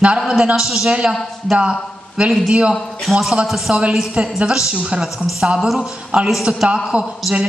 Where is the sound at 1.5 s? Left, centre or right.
Centre.